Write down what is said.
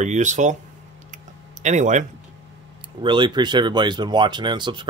Useful. Anyway, really appreciate everybody who's been watching and subscribing.